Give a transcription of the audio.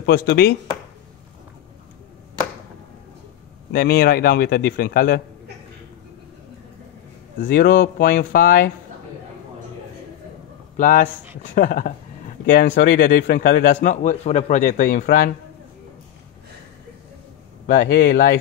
Supposed to be. Let me write down with a different color. 0.5 plus. Okay, I'm sorry, the different color does not work for the projector in front. But hey, life.